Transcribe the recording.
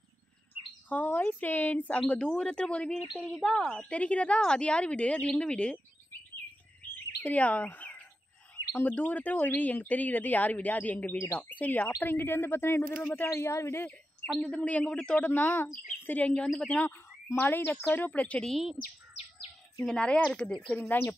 Hi friends, அங்கே தூரத்தில் ஒரு வீடு தெரியுதா? தெரிகிறதா? அது யார் வீடு? அது எங்கள் வீடு. சரியா? அங்கே தூரத்தில் ஒரு வீடு எங்கே தெரிகிறது, யார் வீடு? அது எங்கள் வீடு தான். சரியா? அப்புறம் இங்கிட்ட வந்து பார்த்தீங்கன்னா, இந்த தூரம் பார்த்தா அது யார் வீடு? அந்த இது முடியும் எங்கள் வீடு தோட்டம் தான். சரியா? இங்கே வந்து பார்த்தீங்கன்னா மலையில் கருவேப்பிலை செடி இங்கே நிறையா இருக்குது. சரிங்களா? இங்கே.